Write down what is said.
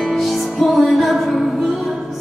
She's pulling up her roots.